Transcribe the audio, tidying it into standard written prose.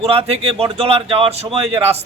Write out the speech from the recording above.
গোড়া থেকে বড়জলার যাওয়ার সময় যে রাস্তা।